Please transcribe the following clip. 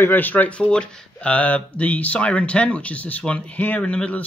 Very, very straightforward. The Siren 10, which is this one here in the middle of the